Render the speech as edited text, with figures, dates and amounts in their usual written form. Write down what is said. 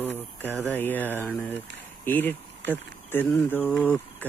കഥയാണ്, ഇരുട്ടത്തെന്തോ.